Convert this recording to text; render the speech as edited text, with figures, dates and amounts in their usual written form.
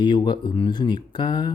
AO가 음수니까.